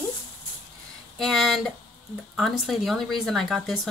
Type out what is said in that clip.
And honestly, the only reason I got this one